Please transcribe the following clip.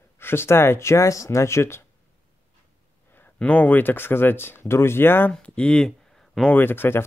Шестая часть, значит, новые, так сказать, друзья и новые, так сказать,